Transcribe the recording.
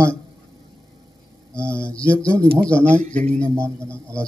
जिएफजों लिंहरजानाय जोंनिनो मानगोनां आलासि।